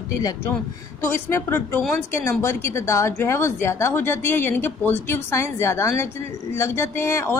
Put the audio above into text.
Electron. तो इसमें protons के नंबर की तादाद जो है वो ज़्यादा हो जाती है, यानी कि पॉजिटिव साइन ज़्यादा आने लग जाते हैं और।